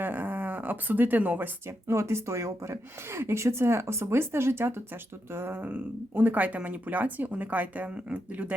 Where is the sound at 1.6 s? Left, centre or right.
Right.